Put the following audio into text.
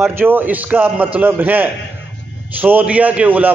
जो इसका मतलब है सऊदीया के।